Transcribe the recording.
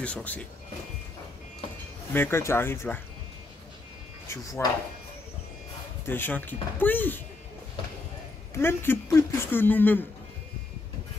Sorciers. Mais quand tu arrives là, tu vois des gens qui prient, même qui prient plus que nous-mêmes.